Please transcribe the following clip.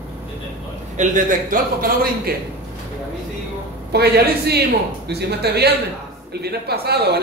Detector. El detector, ¿por qué lo brinqué? Ya lo hicimos. Porque ya lo hicimos. Lo hicimos este viernes. El viernes pasado, ¿verdad?